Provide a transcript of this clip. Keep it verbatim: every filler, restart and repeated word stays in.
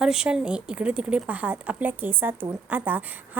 हर्षलने इकडे तिकडे पाहत आपल्या केसातून आता.